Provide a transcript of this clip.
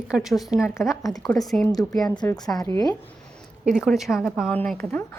ఇక్కడ చూస్తున్నారు కదా, అది కూడా సేమ్ దూపియాన్ సిల్క్ శారీయే. ఇది కూడా చాలా బాగున్నాయి కదా.